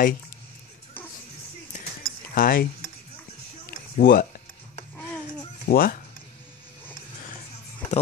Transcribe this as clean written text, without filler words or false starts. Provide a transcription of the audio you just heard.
Hi. Hi. What? What?